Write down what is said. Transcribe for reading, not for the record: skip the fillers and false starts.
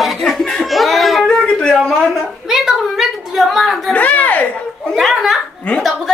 Unanunulia kitu ya maana. Mimi nitakununulia kitu ya maana tena. Hey! Tena utakuta.